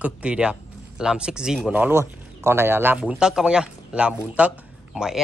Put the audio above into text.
Cực kỳ đẹp, làm xích zin của nó luôn. Con này là lam 4 tấc các bác nhá, lam 4 tấc, máy.